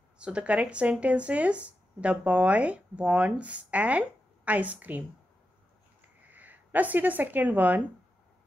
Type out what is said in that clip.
So the correct sentence is, the boy wants an ice cream. Now see the second one.